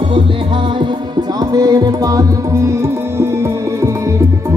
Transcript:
বলে হায় চাঁদের পালকি।